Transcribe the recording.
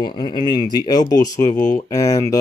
I mean the elbow swivel, and